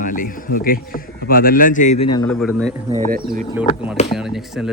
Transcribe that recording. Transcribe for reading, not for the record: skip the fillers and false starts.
Okay, അപ്പോൾ അതെല്ലാം ചെയ്ത് ഞങ്ങൾ ഇവിടുന്ന് നേരെ വീട്ടിലോട്ട് മടക്കുകയാണ്. നെക്സ്റ്റ്.